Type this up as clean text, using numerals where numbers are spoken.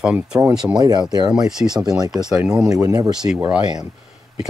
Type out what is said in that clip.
If I'm throwing some light out there, I might see something like this that I normally would never see where I am.